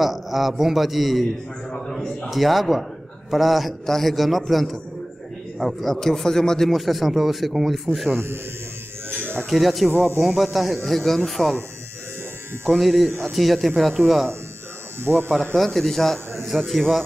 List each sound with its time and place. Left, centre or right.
0.0 s a man's voice: centre
6.7 s a man's voice: centre
9.2 s music: right
9.5 s a man's voice: centre
12.6 s a man's voice: centre
15.0 s speech: right
15.5 s a man's voice: centre